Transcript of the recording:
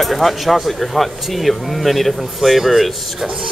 Your hot chocolate, your hot tea of many different flavors. Got